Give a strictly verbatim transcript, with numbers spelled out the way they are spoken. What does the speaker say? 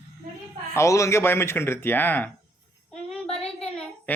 ಅವಾಗಲೂ ಹಂಗೆ ಬಾಯಿ ಮುಚ್ಕೊಂಡಿರ್ತೀಯಾ? ಹ್ಮ್, ಬರೀತೇನೆ.